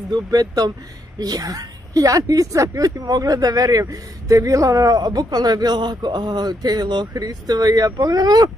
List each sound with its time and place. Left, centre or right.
0.1 s a man's voice: right